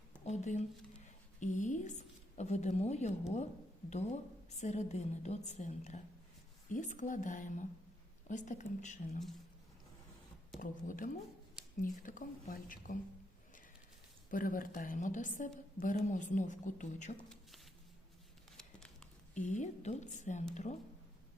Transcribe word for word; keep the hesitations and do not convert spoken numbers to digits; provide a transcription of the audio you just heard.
Один і ведемо його до середини, до центра. І складаємо ось таким чином. Проводимо нігтиком, пальчиком. Перевертаємо до себе, беремо знов куточок і до центру.